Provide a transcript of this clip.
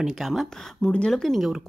பண்ணிக்காமல் முடிஞ்ச அளவுக்கு நீங்கள் ஒரு